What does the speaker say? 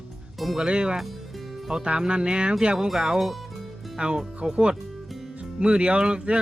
ผมก็เลยว่า เอาตามนั้นแน่ ลางเทื่อผมก็เอาข้าวโพดมื้อเดียว